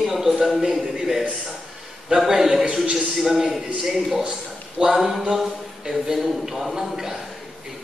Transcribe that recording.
Totalmente diversa da quella che successivamente si è imposta quando è venuto a mancare il